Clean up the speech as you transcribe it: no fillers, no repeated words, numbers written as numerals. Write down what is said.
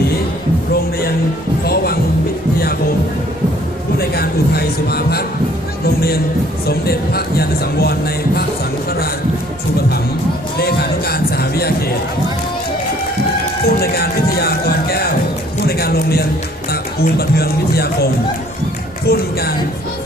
โรงเรียนค้อวังวิทยาคม ผู้ในการอุทัยสุภาพัฒน์โรงเรียนสมเด็จพระญาณสังวรในพระสังฆราชูปถัมภ์เลขานุการสหวิทยาเขต ผู้อำนวยการวิทยากรแก้ว ผู้อำนวยการโรงเรียนตระกูลประเทืองวิทยาคม ผู้อำนวยการ